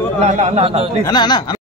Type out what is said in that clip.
అన్న.